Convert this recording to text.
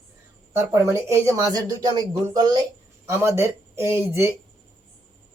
তারপরে মানে এই যে মাঝের দুইটা আমি গুণ করলেই আমাদের এই যে।